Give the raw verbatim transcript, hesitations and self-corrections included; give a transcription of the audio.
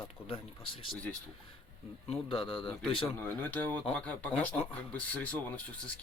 Да, непосредственно. Здесь лук. Ну да, да, да. Ну, То есть он, но это вот он- пока, пока что он- как бы срисовано все с.